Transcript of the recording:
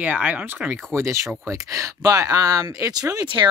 Yeah, I'm just going to record this real quick. But it's really terrible.